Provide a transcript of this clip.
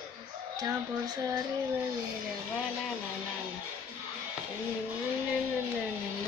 Campur sari. La la la la.